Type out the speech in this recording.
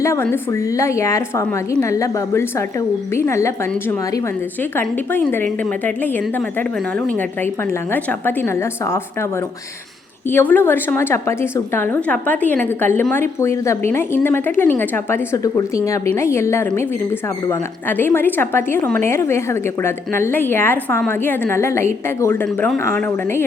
வந்து ஃபுல்லாக ஏர் ஃபார்ம் ஆகி நல்லா பபுள்ஸ் ஆட்டம் உப்பி நல்லா பஞ்சு மாதிரி வந்துச்சு. கண்டிப்பாக இந்த ரெண்டு மெத்தடில் எந்த மெத்தட் வேணாலும் நீங்கள் ட்ரை பண்ணலாங்க. சப்பாத்தி நல்லா சாஃப்டாக வரும். எவ்வளோ வருஷமாக சப்பாத்தி சுட்டாலும் சப்பாத்தி எனக்கு கல் மாதிரி போயிடுது அப்படின்னா இந்த மெத்தடில் நீங்கள் சப்பாத்தி சுட்டு கொடுத்தீங்க அப்படின்னா எல்லாருமே விரும்பி சாப்பிடுவாங்க. அதே மாதிரி சப்பாத்தியை ரொம்ப நேரம் வேக வைக்கக்கூடாது. நல்லா ஏர் ஃபார்ம் ஆகி அது நல்லா லைட்டாக கோல்டன் ப்ரௌன் ஆன உடனே.